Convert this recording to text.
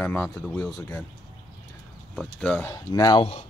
I mounted the wheels again. But now